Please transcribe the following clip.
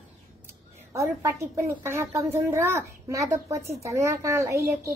अरू पार्टी पनि कहाँ कम छन् र? माधव पछि झलना कहाँ अहिलेको।